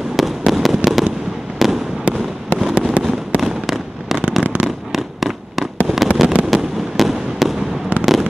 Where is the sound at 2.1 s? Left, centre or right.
Right.